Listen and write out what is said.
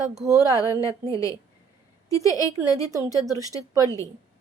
घोर अरण्यात नेले. तिथे एक नदी तुमच्या दृष्टीत पडली.